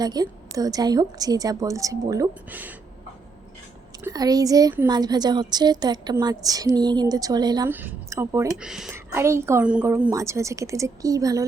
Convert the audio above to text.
লাগে। তো যাই হোক, যে যা বলছে বলুক। আর এই যে মাছ ভাজা হচ্ছে, তো একটা মাছ নিয়ে কিন্তু চলে এলাম ওপরে। আর এই গরম গরম মাছ ভাজা খেতে যে কী ভালো।